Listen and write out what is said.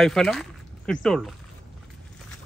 ഫലം കിട്ടുള്ളൂ.